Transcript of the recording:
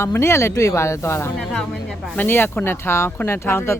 မနေ့ကလည်းတွေ့ပါတယ်သွားတာ 9000ပဲမြတ်ပါ မနေ့က9000 9000။